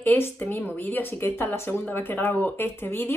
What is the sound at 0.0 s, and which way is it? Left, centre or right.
Speech, left.